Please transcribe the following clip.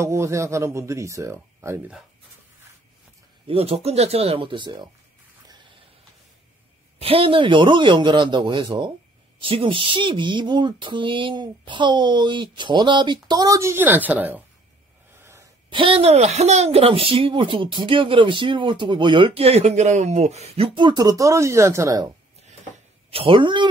생각하는 분들이 있어요. 아닙니다. 이건 접근 자체가 잘못됐어요. 팬을 여러 개 연결한다고 해서 지금 12V인 파워의 전압이 떨어지진 않잖아요. 팬을 하나 연결하면 12V고 두 개 연결하면 11V고 뭐 10개 연결하면 뭐 6V로 떨어지지 않잖아요. 전류를